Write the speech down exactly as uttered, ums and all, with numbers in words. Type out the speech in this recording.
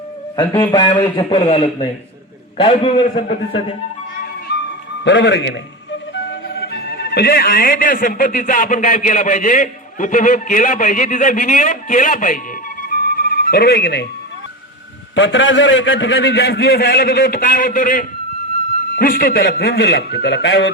आणि तुम्ही पायामध्ये चप्पल घालत नाही, काय उपयोग आहे संपत्तीचा त्या? बरोबर आहे की नाही? म्हणजे आहे त्या संपत्तीचा आपण काय केला पाहिजे? उपभोग केला पाहिजे, तिचा विनियोग केला पाहिजे. बरोबर आहे की नाही? पत्रा जर एका ठिकाणी जास्त दिवस राहिला तर तो काय होतो रे? कुसतो, त्याला गंज लागतो, त्याला काय होतो?